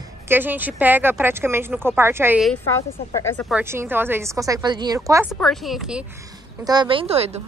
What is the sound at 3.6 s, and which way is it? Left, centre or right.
Speech, centre.